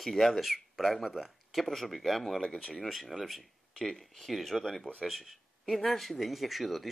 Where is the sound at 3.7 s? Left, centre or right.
Centre.